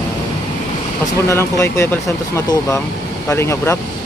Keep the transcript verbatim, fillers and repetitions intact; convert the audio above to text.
Passport na lang po kay Kuya Val Santos Matubang, Kalingap Rab.